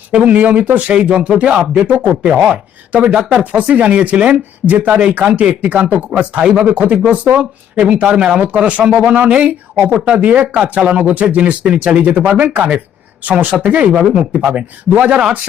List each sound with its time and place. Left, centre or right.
0.1 s speech: right
3.4 s speech: right
10.5 s speech: right